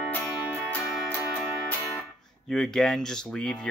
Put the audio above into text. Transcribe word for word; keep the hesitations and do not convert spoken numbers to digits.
You again just leave your